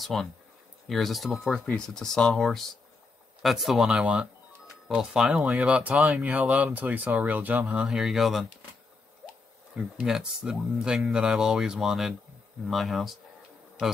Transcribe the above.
One. Irresistible fourth piece. It's a sawhorse. That's the one I want. Well, finally, about time you held out until you saw a real gem, huh? Here you go, then. That's the thing that I've always wanted in my house.